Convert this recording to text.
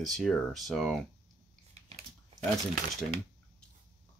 This year, so that's interesting.